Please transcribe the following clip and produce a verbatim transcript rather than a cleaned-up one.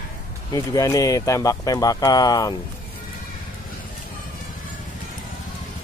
Ini juga nih tembak-tembakan.